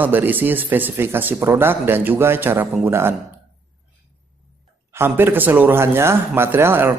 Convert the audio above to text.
Berisi spesifikasi produk dan juga cara penggunaan. Hampir keseluruhannya, material.